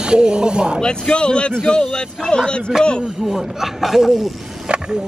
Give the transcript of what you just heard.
Oh my. Let's go, let's go, let's go, let's go. Oh.